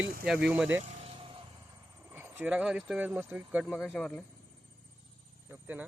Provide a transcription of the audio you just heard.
या व्ह्यूमध्ये. चेहरा कसा दिसतो guys? मस्त कट मगाशी मारले बघते ना.